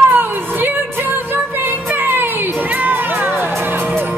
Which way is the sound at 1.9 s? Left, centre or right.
Right.